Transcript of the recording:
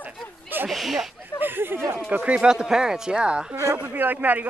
No. Go creep out the parents, yeah. The parents would be like, Maddie, go.